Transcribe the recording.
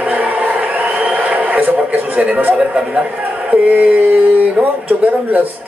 ¿Eso por qué sucede? ¿No saber caminar? No, chocaron las.